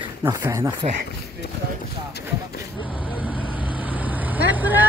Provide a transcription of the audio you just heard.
Na fé, na fé.